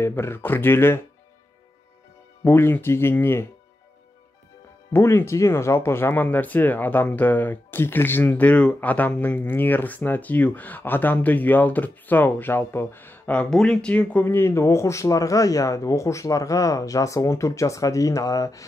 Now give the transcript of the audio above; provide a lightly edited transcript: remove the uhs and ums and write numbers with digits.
Бір күрделі. Буллинг деген не? Буллинг деген жалпы жаман нәрсе: адамды кикілжіңдіру, адамның нервысына тию, адамды ұялдырып тастау. Жалпы буллинг деген көбіне енді оқушыларға, иә, оқушыларға, жасы 14 жасқа дейін.